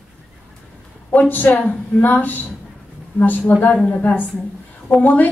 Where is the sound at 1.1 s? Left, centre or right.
Left.